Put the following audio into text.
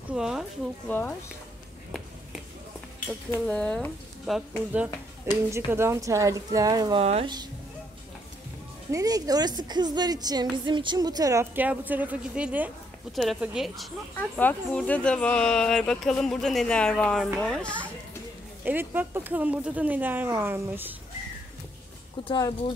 Var, Hulk var. Bakalım. Bak burada örümcek adam terlikler var. Nereye gidiyor? Orası kızlar için. Bizim için bu taraf. Gel bu tarafa gidelim. Bu tarafa geç. Bak burada da var. Bakalım burada neler varmış. Evet bak bakalım burada da neler varmış. Kutay burada.